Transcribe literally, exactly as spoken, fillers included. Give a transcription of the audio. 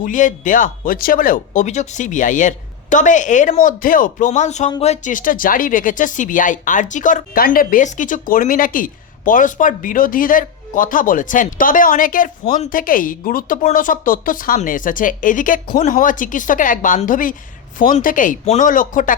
গুলিয়ে দেওয়া হচ্ছে বলেও অভিযোগ সিবিআই এর। তবে এর মধ্যেও প্রমাণ সংগ্রহের চেষ্টা জারি রেখেছে সিবিআই। আরজিকর কাণ্ডে বেশ কিছু কর্মী নাকি পরস্পর বিরোধীদের কথা বলেছেন। তবে অনেকের ফোন থেকেই গুরুত্বপূর্ণ সব তথ্য সামনে এসেছে। এদিকে খুন হওয়া চিকিৎসকের এক বান্ধবী ফোন থেকেই পনেরো লক্ষ টাকা।